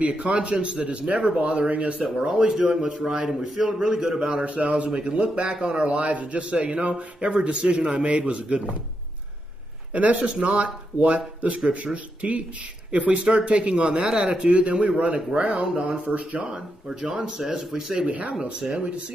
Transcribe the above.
Be a conscience that is never bothering us, that we're always doing what's right, and we feel really good about ourselves, and we can look back on our lives and just say, you know, every decision I made was a good one. And that's just not what the Scriptures teach. If we start taking on that attitude, then we run aground on 1 John, where John says, if we say we have no sin, we deceive